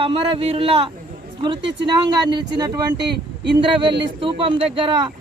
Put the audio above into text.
అమరవీరుల స్మృతి చిహ్నంగా నిలిచినటువంటి ఇంద్రవెల్లి స్తూపం దగ్గర.